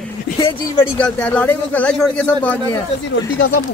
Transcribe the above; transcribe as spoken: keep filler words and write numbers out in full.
ये चीज बड़ी गलत है, लाड़े को कला छोड़ के सब भाग गए हैं। रोटी का सब।